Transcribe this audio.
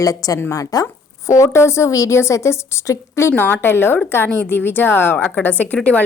వెళ్ళొచ్చు అనమాట. Photos, videos అయితే strictly not allowed. కానీ దివిజ అక్కడ సెక్యూరిటీ వాళ్ళు.